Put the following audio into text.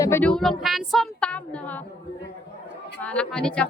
จะไปดูโรงทานส้มตำนะคะ มานะคะนี่จะ